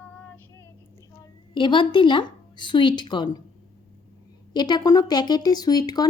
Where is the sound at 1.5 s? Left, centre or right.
Left.